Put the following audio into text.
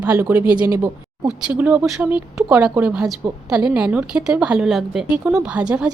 ভালো করে ভেজে নেব। উচ্ছেগুলো অবশ্য আমি একটু কড়া করে ভাজবো, তাহলে ন্যানোর খেতে ভালো লাগবে। যে কোনো ভাজা ভাজি।